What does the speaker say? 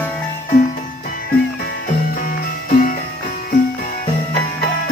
(no speech)